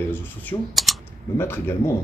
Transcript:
Les réseaux sociaux, me mettre également en